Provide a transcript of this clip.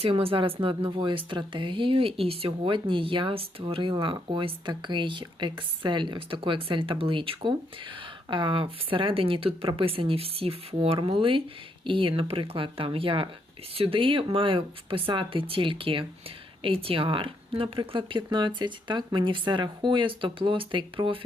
Працюємо зараз над новою стратегією, і сьогодні я створила ось такий Excel, ось таку Excel-табличку. Всередині тут прописані всі формули, і, наприклад, там я сюди маю вписати тільки ATR, наприклад, 15, так, мені все рахує, stop-loss, take profit.